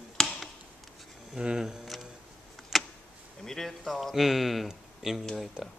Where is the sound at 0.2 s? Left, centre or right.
Centre.